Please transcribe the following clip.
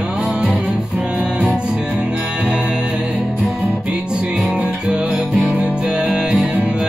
On the front tonight, between the dark and the dying.